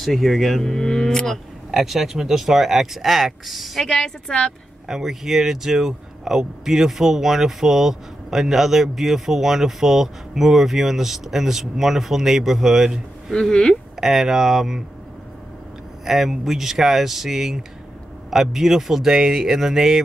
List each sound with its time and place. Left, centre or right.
0.0 s livestock: centre
1.7 s speech: centre
3.8 s a woman's voice: centre
4.8 s speech: centre
13.3 s livestock: centre
13.9 s speech: centre
16.1 s speech: centre